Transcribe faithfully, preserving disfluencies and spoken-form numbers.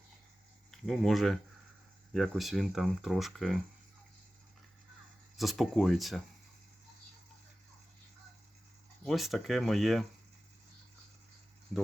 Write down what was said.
Ну, може, якось він там трошки заспокоїться. Ось таке моє.